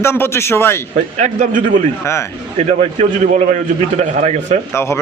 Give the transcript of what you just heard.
একদম 2500 ভাই। ভাই একদম যদি বলি, হ্যাঁ, এটা ভাই কেউ যদি বলে ভাই ওই যে 2টা টাকা হারা গেছে, তাও হবে।